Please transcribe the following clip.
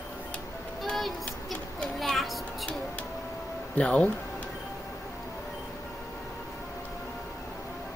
I will skip the last two. No.